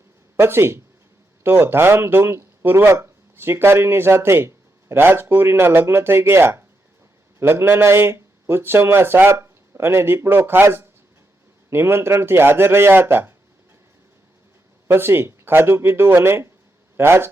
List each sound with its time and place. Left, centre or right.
0.3 s a man's voice: right
14.8 s a man's voice: right